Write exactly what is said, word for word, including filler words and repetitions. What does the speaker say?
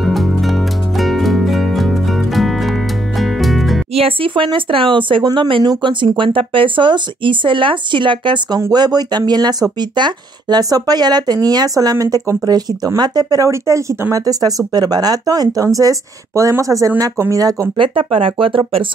Y así fue nuestro segundo menú con cincuenta pesos. Hice las chilacas con huevo y también la sopita. La sopa ya la tenía, solamente compré el jitomate, pero ahorita el jitomate está súper barato, entonces podemos hacer una comida completa para cuatro personas.